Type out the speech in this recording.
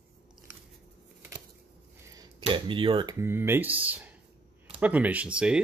Okay, Meteoric Mace. Reclamation Sage.